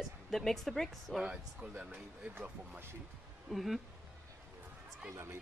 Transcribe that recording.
That makes the bricks, or? Yeah, it's called an hydroform machine. Yeah, it's called an